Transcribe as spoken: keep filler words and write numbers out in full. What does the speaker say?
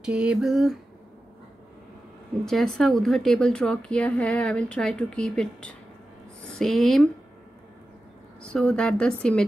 Table जैसा उधर table draw किया है, I will try to keep it same so that the symmetry.